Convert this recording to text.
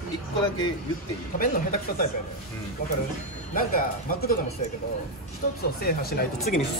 一個だけ言っていい？食べんの下手くそタイプやねん。わかる？なんかマクドでもそうやけど、一つを制覇しないと次に。